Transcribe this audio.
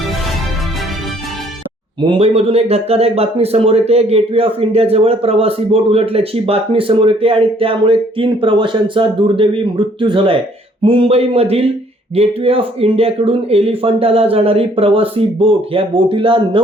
मुंबईमधून एक धक्कादायक बातमी समोर येते. गेटवे ऑफ इंडियाजवळ प्रवासी बोट उलटल्याची बातमी समोर येते आणि त्यामुळे 3 प्रवाशांचा दुर्दैवी मृत्यू झालाय. मुंबईमधील गेटवे ऑफ इंडियाकडून एलिफंटाला जाणारी प्रवासी बोट, ह्या बोटीला 9